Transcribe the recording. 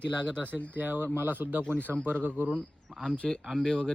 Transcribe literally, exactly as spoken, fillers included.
लागत असेल त्यावर मला सुद्धा कोणी संपर्क करून आमचे आंबे वगैरे.